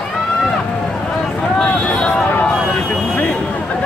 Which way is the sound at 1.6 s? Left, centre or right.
Centre.